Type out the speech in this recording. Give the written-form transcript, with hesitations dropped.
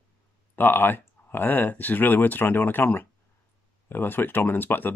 That eye, this is really weird to try and do on a camera. If I switch dominance back to